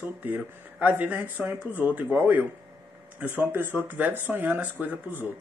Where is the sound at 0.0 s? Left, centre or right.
Right.